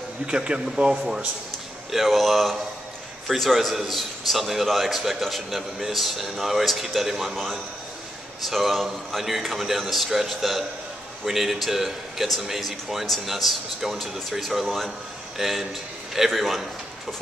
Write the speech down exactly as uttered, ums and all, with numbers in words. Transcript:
You kept getting the ball for us. Yeah, well, uh, free throws is something that I expect I should never miss, and I always keep that in my mind. So um, I knew coming down the stretch that we needed to get some easy points, and that's was going to the free throw line, and everyone performed.